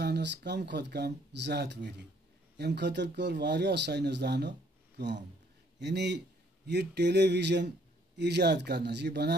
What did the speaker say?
انسانس کم کھۄتہٕ کم 200 ؤری۔ اَمہِ خٲطرٕ کٔر واریاہو ساینس دانو کٲم۔ یعنی یہِ ٹیلی ویژن ایجاد کرنس، یہِ بناونس۔